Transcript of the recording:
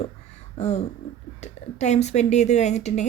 Time spend ചെയ്ത് കഴിഞ്ഞിട്ടുണ്ടെങ്കിൽ.